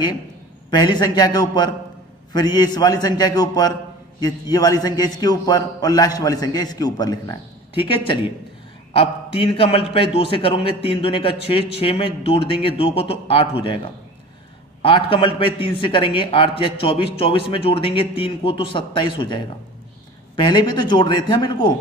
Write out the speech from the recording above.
पहली संख्या के ऊपर, फिर ये इस वाली संख्या के ऊपर, ये वाली संख्या इसके ऊपर और लास्ट वाली संख्या इसके ऊपर लिखना है। ठीक है, चलिए अब 3 का मल्टीप्लाई 2 से करूंगे, 3 दूने का 6, 6 में जोड़ देंगे 2 को तो 8 हो जाएगा। 8 का मल्टीप्लाई 3 से करेंगे, 8 या 24, 24 में जोड़ देंगे 3 को तो 27 हो जाएगा। पहले भी तो जोड़ रहे थे हम इनको।